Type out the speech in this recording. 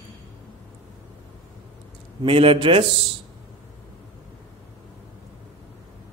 Mail address.